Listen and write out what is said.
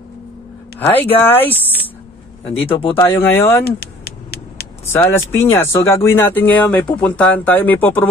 Hi guys! Nandito po tayo ngayon sa Las Piñas. So gagawin natin ngayon, may pupuntahan tayo, may popromote.